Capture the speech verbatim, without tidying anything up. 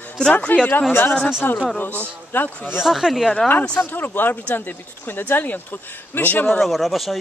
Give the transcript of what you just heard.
რა ქვია თქვენს არასამთავრობოს? რა ქვია? სახელი არა? არასამთავრობო არ ბრძანდებით თქვენ და ძალიან გთხოვთ. მე შემოვა. როგორ არა ვარ, აბა.